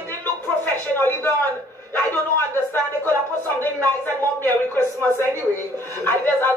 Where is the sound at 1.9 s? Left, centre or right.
Left.